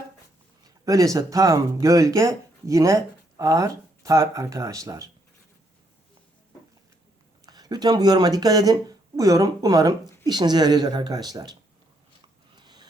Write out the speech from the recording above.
Öyleyse tam gölge yine artar arkadaşlar. Lütfen bu yoruma dikkat edin. Bu yorum umarım işinize yarayacak arkadaşlar.